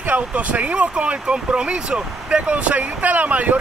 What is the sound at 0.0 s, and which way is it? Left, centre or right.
Speech, right.